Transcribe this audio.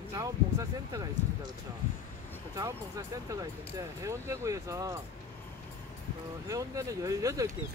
자원봉사센터가 있습니다. 그렇죠? 그 자원봉사센터가 있는데 해운대구에서 해운대는 18개.